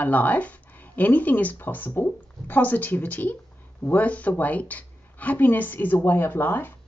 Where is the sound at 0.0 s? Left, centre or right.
Centre.